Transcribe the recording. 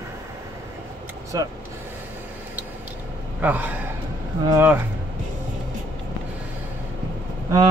So,